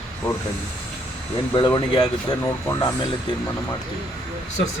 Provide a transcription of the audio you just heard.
ಕೋರ್ಟಲ್ಲಿ ಏನು ಬೆಳವಣಿಗೆ ಆಗುತ್ತೆ ನೋಡ್ಕೊಂಡು ಆಮೇಲೆ ತೀರ್ಮಾನ ಮಾಡ್ತೀವಿ. ಸರ್.